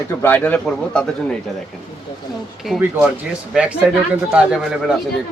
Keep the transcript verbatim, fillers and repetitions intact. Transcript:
একটু ব্রাইডালে পরবো, তাদের জন্য এটা দেখেন। ওকে। খুবই গর্জিয়াস, ব্যাক সাইডেও কিন্তু কাজ অ্যাভেলেবেল আছে। দেখুন।